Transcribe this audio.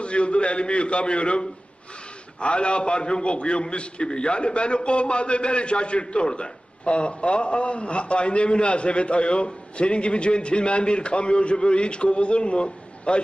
Yıldır elimi yıkamıyorum. Hala parfüm kokuyor mis gibi. Yani beni kovmadı, beni şaşırttı orada. Aa, aa, ay ne münasebet ayol. Senin gibi centilmen bir kamyon şoförü hiç kovulur mu? Ay.